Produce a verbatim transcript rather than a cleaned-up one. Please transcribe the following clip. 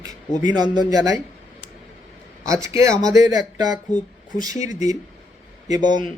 অভিনন্দন জানাই। আজকে আমাদের একটা খুব খুশির দিন এবং।